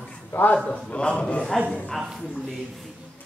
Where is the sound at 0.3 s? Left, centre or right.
Left.